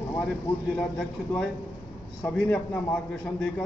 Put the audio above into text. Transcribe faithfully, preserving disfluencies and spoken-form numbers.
हमारे पूर्व जिलाध्यक्ष द्वय, सभी ने अपना मार्गदर्शन देकर।